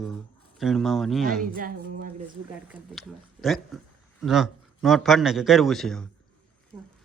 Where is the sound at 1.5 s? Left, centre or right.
Right.